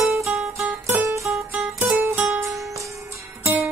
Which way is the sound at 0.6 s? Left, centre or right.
Right.